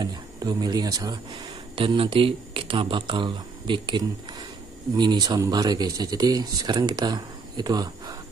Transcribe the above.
Ya, 2 mili nggak salah. Dan nanti kita bakal bikin mini soundbar ya guys ya. Jadi sekarang kita itu.